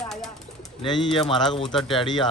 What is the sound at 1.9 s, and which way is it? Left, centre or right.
Speech, centre.